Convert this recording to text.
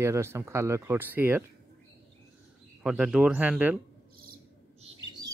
There are some color codes here for the door handle.